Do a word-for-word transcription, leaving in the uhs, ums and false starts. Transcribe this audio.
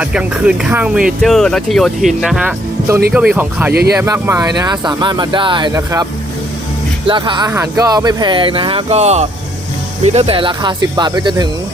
กลางคืนข้างเมเจอร์รัชโยธินนะฮะ ตรงนี้ก็มีของขายเยอะแยะมากมายนะฮะ สามารถมาได้นะครับ ราคาอาหารก็ไม่แพงนะฮะ ก็ มีตั้งแต่ราคา สิบ บาทไปจนถึง